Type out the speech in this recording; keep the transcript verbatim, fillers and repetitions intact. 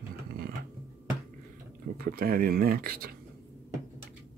We'll put that in next.